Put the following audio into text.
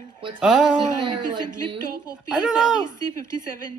What time is it there? Like Magnificent liftoff of I don't know. PSLV C-57.